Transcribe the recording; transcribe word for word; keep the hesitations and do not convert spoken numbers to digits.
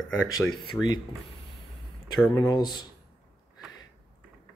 Actually three terminals.